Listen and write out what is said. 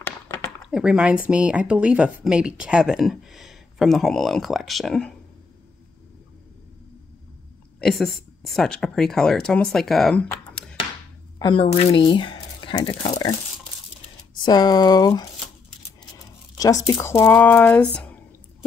It reminds me, I believe, of maybe Kevin from the Home Alone collection. This is such a pretty color. It's almost like a maroony kind of color. So Just Be Claws.